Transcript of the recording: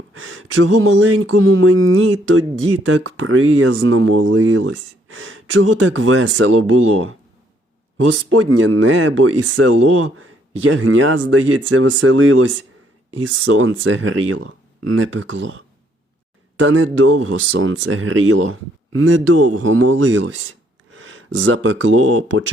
Чого маленькому мені тоді так приязно молилось? Чого так весело було? Господнє небо і село, ягня, здається, веселилось, і сонце гріло, не пекло. Та недовго сонце гріло, недовго молилось. Запекло.